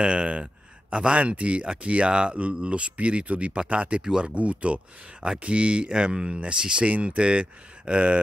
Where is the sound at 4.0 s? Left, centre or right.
Right.